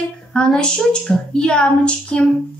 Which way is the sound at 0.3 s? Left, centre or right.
Centre.